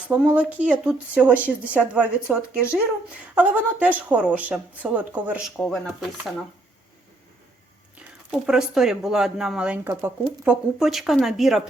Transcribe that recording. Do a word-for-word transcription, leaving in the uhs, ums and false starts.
Молокія. Тут всього шістдесят два відсотки жиру, але воно теж хороше, солодковершкове написано. У Просторі була одна маленька покупочка, набір.